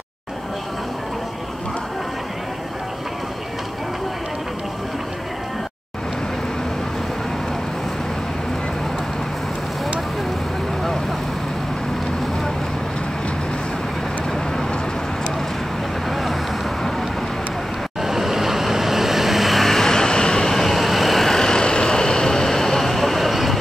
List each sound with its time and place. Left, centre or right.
16.1 s vehicle: centre
18.0 s vehicle: centre